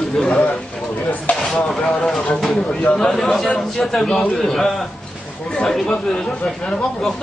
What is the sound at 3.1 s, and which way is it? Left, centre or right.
Speech, centre.